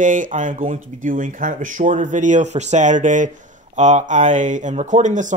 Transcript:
Today I am going to be doing kind of a shorter video for Saturday. I am recording this